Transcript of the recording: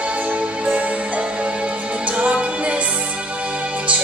In the darkness.